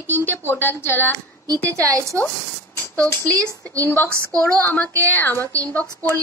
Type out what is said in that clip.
তিনটে প্রোডাক্ট যারা নিতে চাইছো তো প্লিজ ইনবক্স করো আমাকে। আমাকে ইনবক্স করলে।